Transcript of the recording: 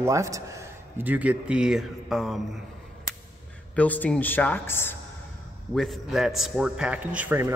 Left, you do get the Bilstein shocks with that sport package, frame and